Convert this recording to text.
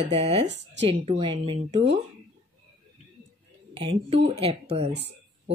Brothers Chintu and Mintu and two apples.